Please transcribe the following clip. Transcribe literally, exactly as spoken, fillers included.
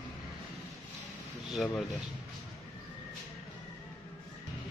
ज़बरदस्त।